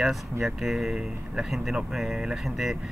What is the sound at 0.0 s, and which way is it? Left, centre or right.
Speech, centre.